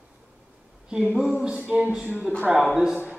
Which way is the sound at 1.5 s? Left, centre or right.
Right.